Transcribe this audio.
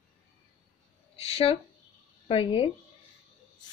श और ये।